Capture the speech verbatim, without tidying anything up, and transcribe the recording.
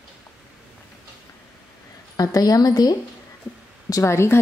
आता यामध्ये ज्वारी घाल.